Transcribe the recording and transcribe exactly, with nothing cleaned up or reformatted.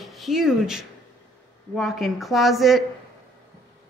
Huge walk-in closet.